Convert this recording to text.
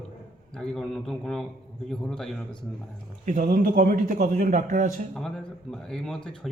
নাকি কোনো নতুন কোনো কিছু হলো, তাই জন্য পেশেন্ট মারা গেল। এই তদন্ত কমিটিতে কতজন ডাক্তার আছে? আমাদের এই মুহূর্তে 6।